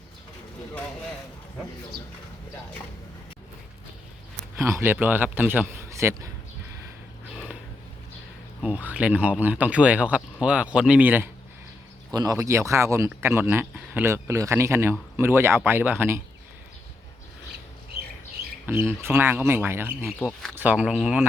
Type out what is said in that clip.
เอาเรียบร้อยครับท่านผู้ชมเสร็จ โอ้เล่นหอบไงต้องช่วยเขาครับเพราะว่าคนไม่มีเลย คนออกไปเกี่ยวข้าวกันหมดนะเหลือคันนี้คันเดียวไม่รู้ว่าจะเอาไปหรือเปล่าคันนี้ มันช่วงล่างก็ไม่ไหวแล้วครับเนี่ยพวกซองลงล้อ